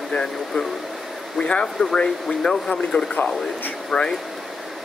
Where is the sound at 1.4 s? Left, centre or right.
Left.